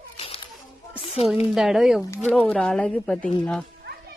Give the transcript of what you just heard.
So இந்த இடம் எவ்வளோ ஒரு அழகு பார்த்தீங்களா?